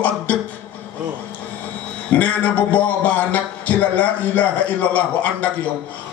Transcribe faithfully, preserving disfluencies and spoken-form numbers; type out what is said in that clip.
Ak dëkk. Nee na bu boobaa nag ci la laa ilaha illallah ànd ak yow.